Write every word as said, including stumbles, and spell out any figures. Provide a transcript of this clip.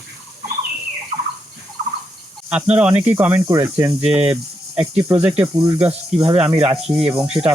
আপনারা অনেকেই কমেন্ট করেছেন যে একটি প্রজেক্টে পুরুষ গাছ কিভাবে আমি রাখি এবং সেটা।